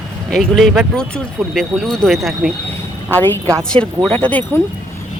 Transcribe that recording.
এইগুলো এবার প্রচুর ফুটবে, হলুদ হয়ে থাকবে। আর এই গাছের গোড়াটা দেখুন।